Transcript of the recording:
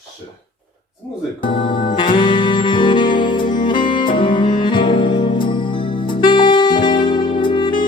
Trzy. Z muzyką.